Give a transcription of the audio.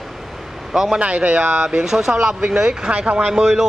Con bên này thì biển số 65 VinX 2020 luôn.